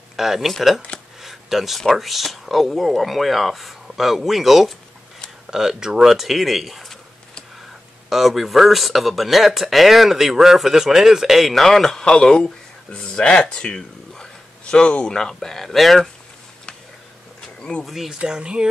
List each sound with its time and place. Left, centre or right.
0.1 s speech: centre
1.2 s a sound: centre
1.8 s speech: centre
8.1 s speech: centre
17.6 s a sound: left
17.8 s speech: centre
18.2 s speech: centre